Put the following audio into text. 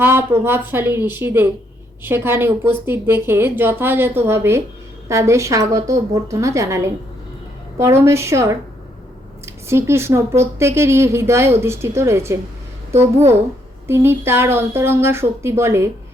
মহাপ্রভাবশালী ঋষিদের সেখানে উপস্থিত দেখে যথাযথভাবে তাদের স্বাগত অভ্যর্থনা জানালেন। পরমেশ্বর শ্রীকৃষ্ণ প্রত্যেকেরই হৃদয়ে অধিষ্ঠিত রয়েছেন, তবুও তিনি তার অন্তরঙ্গা শক্তি বলে।